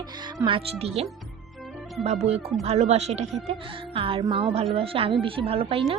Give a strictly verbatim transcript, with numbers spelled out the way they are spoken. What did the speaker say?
মাছ দিয়ে। বাবু খুব ভালোবাসে এটা খেতে, আর মাও ভালোবাসে, আমি বেশি ভালো পাই না।